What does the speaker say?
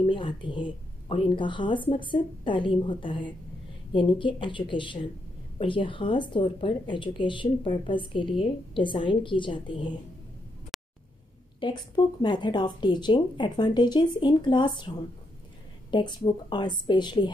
में आती हैं और इनका ख़ास मकसद तालीम होता है, यानी कि एजुकेशन, और यह ख़ास तौर पर एजुकेशन पर्पज़ के लिए डिज़ाइन की जाती हैं। Textbook method of teaching advantages in classroom. Textbook are specially